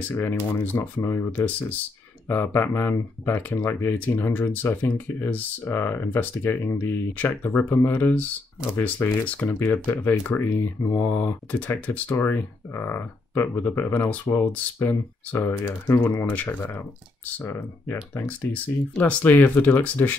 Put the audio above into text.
Basically, anyone who's not familiar with this is Batman back in like the 1800s, I think, is investigating the Jack the Ripper murders. Obviously, it's going to be a bit of a gritty noir detective story, but with a bit of an Elseworlds spin. So yeah, who wouldn't want to check that out? So yeah, thanks DC. Lastly, of the deluxe edition.